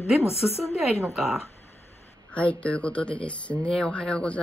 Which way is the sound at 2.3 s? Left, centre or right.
Left.